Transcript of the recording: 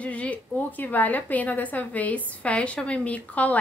De o que vale a pena dessa vez, Fashion Me.